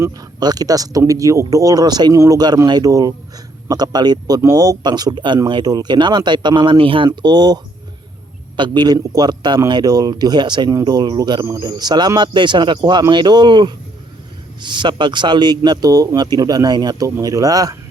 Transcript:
Makakita sa atong video og duol ra sa inyong lugar, mga idol, makapalit pod mo og pangsud-an, mga idol, kay naman tay pamamanihan o pagbilin og kwarta, mga idol, diha sa inyong duol lugar, mga idol. Salamat dahil sa nakakuha, mga idol, sa pagsalig nato nga tinud-anay nato, mga idol, ha.